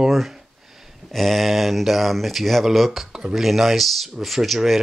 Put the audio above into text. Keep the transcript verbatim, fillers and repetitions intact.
And um, if you have a look, a really nice refrigerator.